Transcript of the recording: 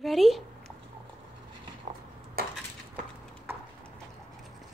Ready?